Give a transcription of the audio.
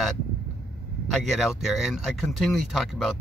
I get out there, and I continually talk about